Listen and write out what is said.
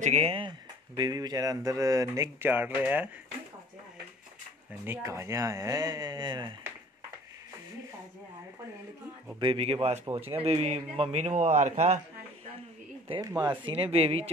गए हैं। बेबी बेचारा अंदर निग्घ चाढ़ रहा है, निक्का जेहा है। वो बेबी के पास पहुंच गया। बेबी, मम्मी नू मुबारखां। ते मासी ने बेबी।